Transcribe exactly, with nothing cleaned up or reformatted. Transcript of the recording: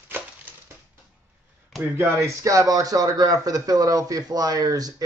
We've got a Skybox autograph for the Philadelphia Flyers,